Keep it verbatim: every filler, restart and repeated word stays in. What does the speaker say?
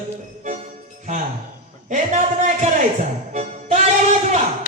हा, हे नाद नाही करायचा. टाळ्या वाजवा.